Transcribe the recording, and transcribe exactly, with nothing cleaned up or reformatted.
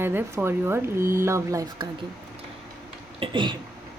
ಇದೆ for your love ಲೈಫ್ಗಾಗಿ.